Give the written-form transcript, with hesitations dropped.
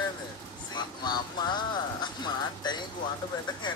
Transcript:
మా అమ్మ మా నాన్న టైంకి వంట పెట్ట.